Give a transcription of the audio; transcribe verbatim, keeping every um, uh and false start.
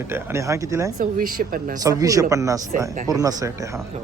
आणि हा कितीला आहे? सव्वीसशे पन्नास. सव्वीसशे पन्नास आहे, पूर्ण सेट आहे हा.